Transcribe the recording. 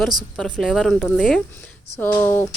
Super flavour ఉంటుంది. So.